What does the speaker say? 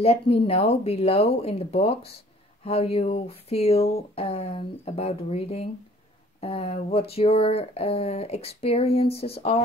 Let me know below in the box how you feel about reading, what your experiences are.